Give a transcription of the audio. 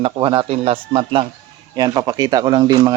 Nakuha natin last month lang. Yan, papakita ko lang din mga